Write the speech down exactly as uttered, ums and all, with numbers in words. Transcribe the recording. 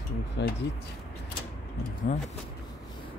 Выходить. Ага.